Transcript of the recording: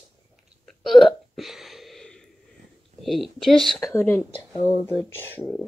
Ugh. He just couldn't tell the truth.